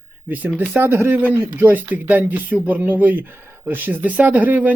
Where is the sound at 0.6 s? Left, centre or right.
Right.